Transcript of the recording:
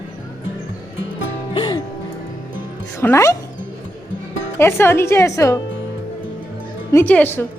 সোনাই, এসো, নিচে এসো, নিচে এসো।